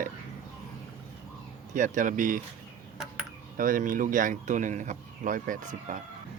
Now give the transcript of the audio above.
ที่อัดจาระบี แล้วก็จะมีลูกยางตัวหนึ่งนะครับ180 บาท